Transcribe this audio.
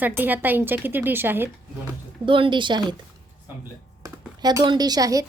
साठी ह्या ताईंच्या किती डिश आहेत? दोन डिश आहेत. संपल्या. ह्या दोन डिश आहेत.